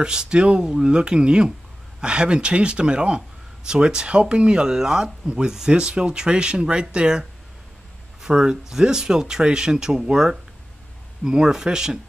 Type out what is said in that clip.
Still looking new. I haven't changed them at all. So it's helping me a lot with this filtration right there for this filtration to work more efficient.